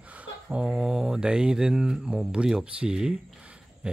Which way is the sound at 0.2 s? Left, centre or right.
Centre.